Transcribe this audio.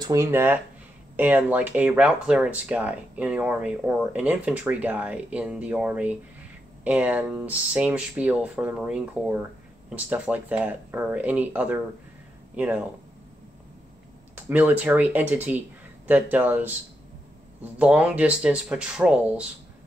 Between that and like a route clearance guy in the Army or an infantry guy in the Army, and same spiel for the Marine Corps and stuff like that, or any other, you know, military entity that does long distance patrols.